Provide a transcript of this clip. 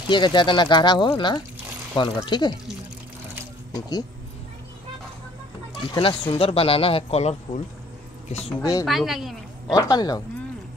देखिएगा ज़्यादा ना गहरा हो ना कौन का, ठीक है? क्योंकि इतना सुंदर बनाना है कलरफुल कि सुबह पानी लगी। और पानी लाओ।